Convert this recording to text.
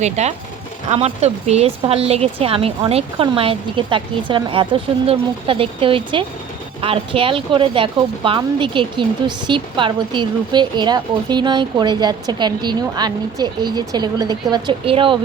এটা আমার তো বেশ ভাল লেগেছে। আমি অনেকক্ষণ মায়ের দিকে তাকিয়েছিলাম, এত সুন্দর মুখটা দেখতে হয়েছে। আর খেয়াল করে দেখো, বাম দিকে কিন্তু শিব পার্বতীর রূপে এরা অভিনয় করে যাচ্ছে কন্টিনিউ। আর নিচে এই যে ছেলেগুলো দেখতে পাচ্ছ, এরাও।